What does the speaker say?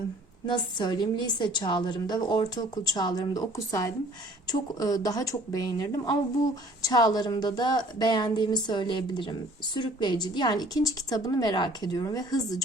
Nasıl söyleyeyim, lise çağlarımda ve ortaokul çağlarımda okusaydım daha çok beğenirdim. Ama bu çağlarımda da beğendiğimi söyleyebilirim. Sürükleyici. Yani ikinci kitabını merak ediyorum ve hızlıca